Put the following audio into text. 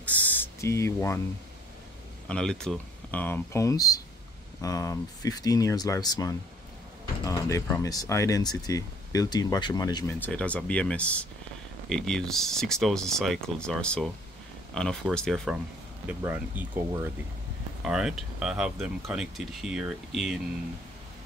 61 and a little pounds, 15 years lifespan. They promise high density, built-in battery management. So it has a BMS. It gives 6,000 cycles or so, and of course they're from the brand EcoWorthy. All right, I have them connected here in